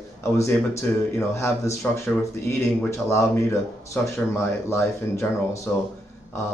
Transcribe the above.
I was able to have the structure with the eating, which allowed me to structure my life in general. So.